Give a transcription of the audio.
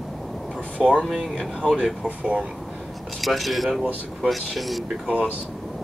Performing and how they perform. Especially that was the question, because